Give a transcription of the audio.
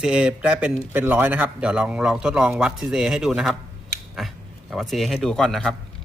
ได้เป็น100นะครับ เดี๋ยวลองทดลองวัด CCA ให้ดูนะครับ อ่ะเดี๋ยววัด CCA ให้ดูก่อนนะครับ